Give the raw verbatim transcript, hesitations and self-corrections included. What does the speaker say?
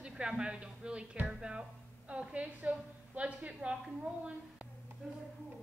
The crap I don't really care about. Okay, so let's get rock and rolling. Those are cool.